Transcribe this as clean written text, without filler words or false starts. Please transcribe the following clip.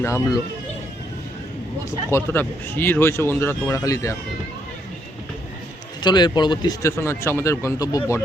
নামলো। তো কতটা ভিড় হয়েছে বন্ধুরা, তোমরা খালি দেখো। চলো, এর পরবর্তী স্টেশন হচ্ছে আমাদের গন্তব্য।